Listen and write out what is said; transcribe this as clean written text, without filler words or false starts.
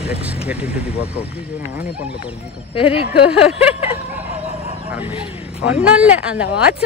Let's get into the workout. நானே பண்ணல பாருங்க. Very good. ஒன்றும் இல்லை, அந்த வாட்ச்.